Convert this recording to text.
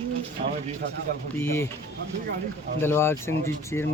آؤ جی، ست شری اکال۔ PA Dilbag Singh ji chairman.